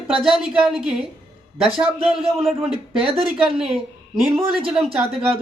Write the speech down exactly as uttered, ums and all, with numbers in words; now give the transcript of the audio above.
ప్రజానీకానికి దశాబ్దాలుగా ఉన్నటువంటి పేదరికాన్ని నిర్మూలించడం చేత కాదు.